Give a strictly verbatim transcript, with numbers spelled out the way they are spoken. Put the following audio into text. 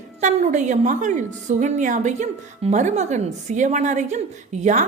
தன்னுடைய மகள் சுகன்யாவையும் மருமகன் சியவனரையும்.